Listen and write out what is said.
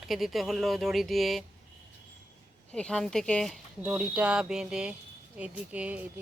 আটকে দিতে হলো দড়ি দিয়ে। এখান থেকে দড়িটা বেঁধে এদিকে।